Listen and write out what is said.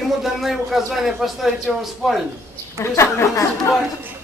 Ему даны указания поставить его в спальню. Быстро не усыпать.